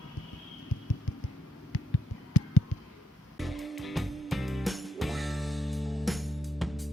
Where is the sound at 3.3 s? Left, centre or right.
Centre.